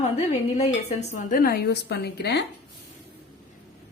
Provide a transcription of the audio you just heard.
வந்து vanilla essence வந்து நான் யூஸ் பண்ணிக்கிறேன்.